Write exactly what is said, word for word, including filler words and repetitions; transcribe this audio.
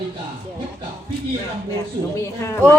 พบกับพิธีรำบวงสรวง มีห้า โอ้